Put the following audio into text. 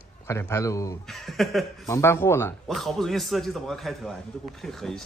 快点拍喽，忙搬货呢。我好不容易设计这么个开头啊，你都不配合一下。